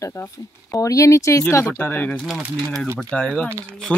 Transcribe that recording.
काफी। और ये नीचे इसका दुपट्टा रहेगा, इसमें मसलिन का ही दुपट्टा आएगा।